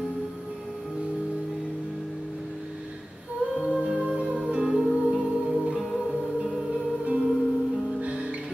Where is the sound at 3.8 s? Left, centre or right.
Right.